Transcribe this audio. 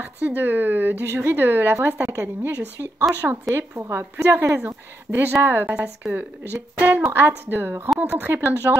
Partie du jury de la Forest Academy et je suis enchantée pour plusieurs raisons. Déjà parce que j'ai tellement hâte de rencontrer plein de gens.